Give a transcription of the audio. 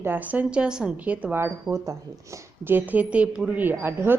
डासांच्या संख्येत वाढ होत आहे, जेथे ते पूर्वी आढळत.